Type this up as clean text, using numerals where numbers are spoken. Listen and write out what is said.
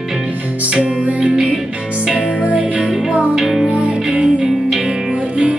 So when you say what you want and that you need what you